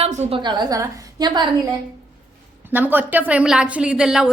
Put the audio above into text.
Super കളേഴ്സാണ്. ഞാൻ പറഞ്ഞില്ലേ, നമുക്ക് ഒറ്റ ഫ്രെയിമിൽ ആക്ച്വലി ഇതെല്ലാം.